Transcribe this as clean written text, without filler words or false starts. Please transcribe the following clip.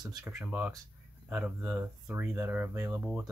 Subscription box out of the three that are available.